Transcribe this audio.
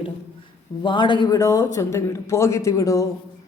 வாடகை வீடோ சொந்த வீடோ போகித்து வீடோ.